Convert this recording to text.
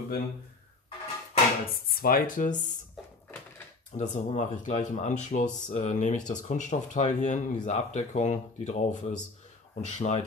Bin. Und als zweites, und das mache ich gleich im Anschluss, nehme ich das Kunststoffteil hier hinten, diese Abdeckung, die drauf ist, und schneide.